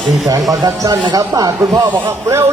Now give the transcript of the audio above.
มีแสงคอนทักชั่นนะครับมาคุณพ่อบอกครับเร็ว